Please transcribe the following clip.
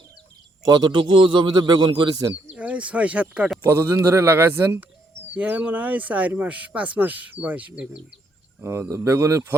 কতটুকু জমিতে বেগুন করেছেন? এই 6-7 কাঠা। কতদিন ধরে লাগাইছেন? এ মনে হয় 4 মাস 5 মাস বয়স বেগুন। ও, তো বেগুনের।